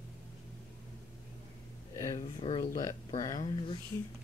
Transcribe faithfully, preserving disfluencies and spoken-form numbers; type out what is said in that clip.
Everlett Brown, rookie.